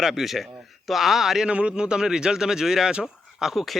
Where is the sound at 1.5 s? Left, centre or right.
Right.